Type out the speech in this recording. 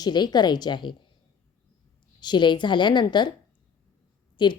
शिलाई करायची आहे. शिलाई झाल्यानंतर.